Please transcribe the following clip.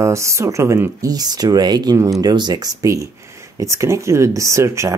Sort of an Easter egg in Windows XP. It's connected with the search app.